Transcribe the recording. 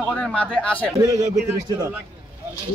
জনগণের মাঝে আসেন। 30 টাকা।